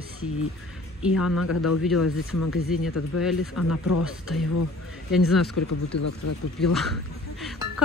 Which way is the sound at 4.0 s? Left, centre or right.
Centre.